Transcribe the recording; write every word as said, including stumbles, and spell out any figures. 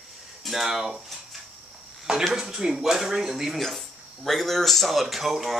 Now, the difference between weathering and leaving a regular solid coat on.